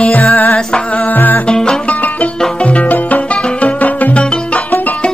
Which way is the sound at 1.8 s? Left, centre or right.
Left.